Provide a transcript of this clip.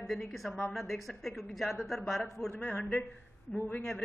देने की संभावना देख सकते हैं, क्योंकि ज़्यादातर भारत फोर्ज में 100 मूविंग एवरेज।